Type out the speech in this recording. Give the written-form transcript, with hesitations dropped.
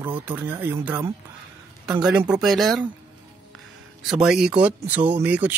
Rotor niya, yung drum. Tanggal yung propeller. Sabay ikot. So umiikot.